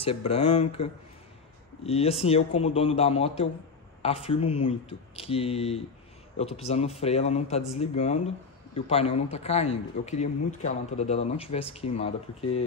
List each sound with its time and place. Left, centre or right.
0.0 s a man's voice: left